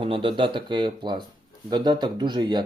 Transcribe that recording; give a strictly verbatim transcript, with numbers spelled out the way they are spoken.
На додаток iPlast. Додаток дуже якісний.